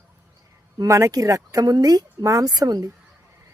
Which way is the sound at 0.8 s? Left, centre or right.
Right.